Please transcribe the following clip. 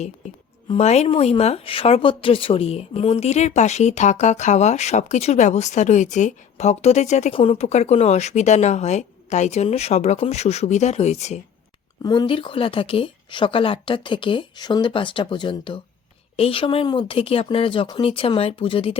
মায়ের মহিমা সর্বত্র ছড়িয়ে। মন্দিরের পাশেই থাকা খাওয়া সব কিছুর ব্যবস্থা রয়েছে। ভক্তদের যাতে কোনো প্রকার কোনো অসুবিধা না হয় তাই জন্য সব রকম সুসুবিধা রয়েছে। মন্দির খোলা থাকে সকাল 8টার থেকে সন্ধে 5টা পর্যন্ত। এই সময়ের মধ্যে কি আপনারা যখন ইচ্ছা মায়ের পুজো দিতে।